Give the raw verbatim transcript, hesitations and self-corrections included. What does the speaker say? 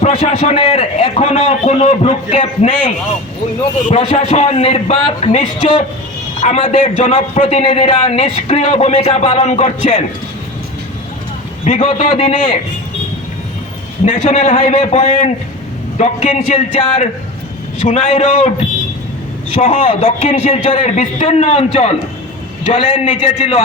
প্রশাসনের এখনো কোনো ভ্রুক্ষেপ নেই। প্রশাসন নির্বাক, নিশ্চুপ। আমাদের জনপ্রতিনিধিরা নিষ্ক্রিয় ভূমিকা পালন করছেন। বিগত দিনে national highway point, দক্ষিণ শিলচর, সোনাই রোড সহ দক্ষিণ শিলচরের বিস্তীর্ণ অঞ্চল জলের নিচে ছিল।